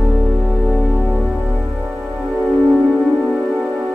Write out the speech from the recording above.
(no speech)